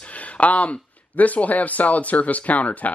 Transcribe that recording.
This will have solid surface countertop.